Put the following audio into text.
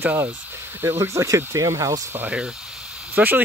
Does. It looks like a damn house fire. Especially